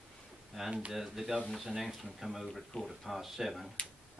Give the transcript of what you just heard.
And the governor's announcement come over at 7:15.